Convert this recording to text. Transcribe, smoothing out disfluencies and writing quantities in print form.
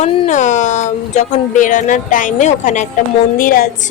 যখন বেরানোর টাইমে ওখানে একটা মন্দির আছে।